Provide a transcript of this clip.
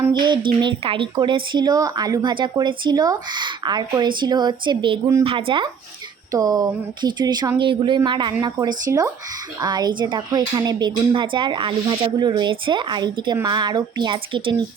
সঙ্গে ডিমের কারি করেছিল, আলু ভাজা করেছিল, আর করেছিল হচ্ছে বেগুন ভাজা। তো খিচুড়ির সঙ্গে এগুলোই মা রান্না করেছিল। আর এই যে দেখো এখানে বেগুন ভাজা আর আলু ভাজাগুলো রয়েছে। আর এইদিকে মা আরও পেঁয়াজ কেটে নিচ্ছে।